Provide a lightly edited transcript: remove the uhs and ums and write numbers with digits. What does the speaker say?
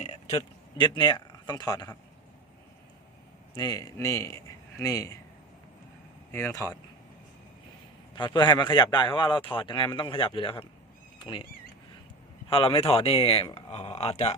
ชุดยึดเนี้ยต้องถอดนะครับ นี่นี่นี่ นี่ต้องถอด ถอดเพื่อให้มันขยับได้เพราะว่าเราถอดยังไงมันต้องขยับอยู่แล้วครับ ตรงนี้ ถ้าเราไม่ถอดนี่อาจจะ